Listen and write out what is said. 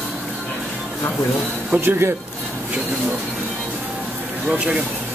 Not real. What'd you get? Chicken. Grilled chicken.